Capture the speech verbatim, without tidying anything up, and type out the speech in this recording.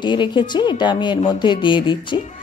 রেখেছি, এটা আমি এর মধ্যে দিয়ে দিচ্ছি।